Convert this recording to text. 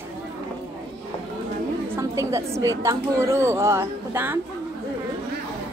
Something that's sweet. Tanghulu. Oh, kudam.